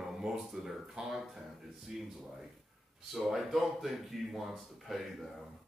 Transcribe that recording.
most of their content, it seems like. So I don't think he wants to pay them.